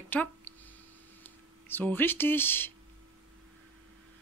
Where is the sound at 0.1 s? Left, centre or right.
Centre.